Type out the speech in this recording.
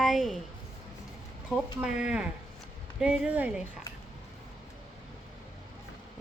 ทบมา เรื่อยๆเลยค่ะ